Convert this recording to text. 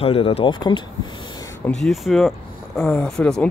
Teil, der da drauf kommt. Und hierfür, für das